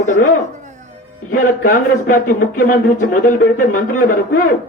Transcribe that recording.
ఉంటారో, ఇవాళ కాంగ్రెస్ పార్టీ ముఖ్యమంత్రి నుంచి మొదలు పెడితే మంత్రుల వరకు.